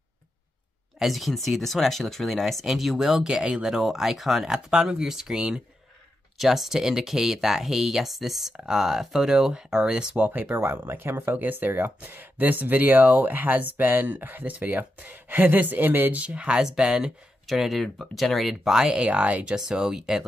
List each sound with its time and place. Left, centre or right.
1.0 s speech: centre
10.2 s speech: right
16.2 s speech: right
16.6 s speech: centre
17.5 s speech: centre
18.9 s speech: right
19.6 s speech: centre